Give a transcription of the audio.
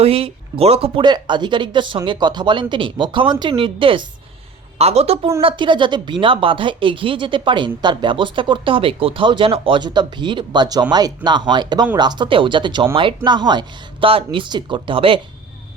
গোরখপুরের আধিকারিকদের সঙ্গে কথা বলেন তিনি। মুখ্যমন্ত্রীর নির্দেশ, আগত পুণ্যার্থীরা যাতে বিনা বাধায় এগিয়ে যেতে পারেন তার ব্যবস্থা করতে হবে। কোথাও যেন অযথা ভিড় বা জমায়েত না হয় এবং রাস্তাতেও যাতে জমায়েত না হয় তা নিশ্চিত করতে হবে।